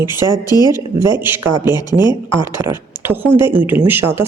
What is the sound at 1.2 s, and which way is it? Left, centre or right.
Speech, centre.